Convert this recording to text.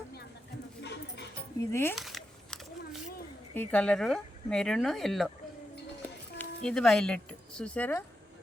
ఇది ఈ colour maroon yellow, ఇది వైలెట్. చూసారా?